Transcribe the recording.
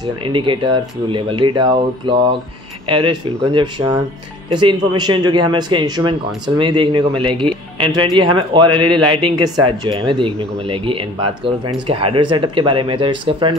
Indicator, fuel level read out, clock, average fuel consumption जैसी information जो कि हमें इसके इंस्ट्रूमेंट कंसोल में ही देखने को मिलेगी। एंड फ्रेंड ये हमें और LED lighting के साथ जो है हमें देखने को मिलेगी। एंड बात करूँ फ्रेंड्स के हार्डवेयर सेटअप के बारे में, तो इसके फ्रंट